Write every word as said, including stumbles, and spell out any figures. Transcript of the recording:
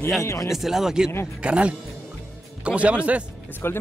Ya, de este lado aquí, carnal. ¿Cómo se llaman ustedes?